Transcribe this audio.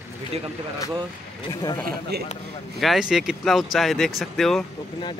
Guys ये कितना ऊंचा है देख सकते हो।